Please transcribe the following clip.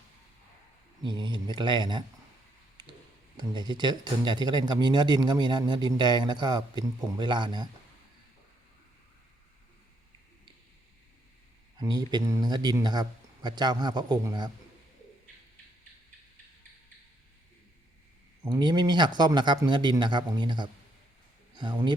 นี่เห็นเม็ดแร่นะ ส่วนใหญ่ที่เจอส่วนใหญ่ที่เขาเล่นก็มีเนื้อดินก็มีนะเนื้อดินแดงแล้วก็เป็นผงใบลานนะ อันนี้เป็นเนื้อดินนะครับ พระเจ้าห้าพระองค์นะครับ องค์นี้ไม่มีหักซ่อมนะครับ เนื้อดินนะครับองค์นี้นะครับ องค์นี้